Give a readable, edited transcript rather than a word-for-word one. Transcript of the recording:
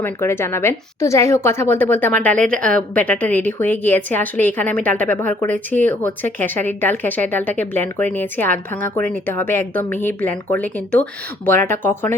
Comment করে জানাবেন। তো যাই হোক, কথা বলতে বলতে আমার ডালের ব্যাটারটা রেডি হয়ে গিয়েছে। আসলে এখানে আমি ডালটা ব্যবহার করেছি হচ্ছে খেসারির ডাল। খেসারির ডালটাকে ব্লেন্ড করে নিয়েছি, আধ ভাঙা করে নিতে হবে, একদম মিহি ব্লেন্ড করলে কিন্তু বড়াটা কখনোই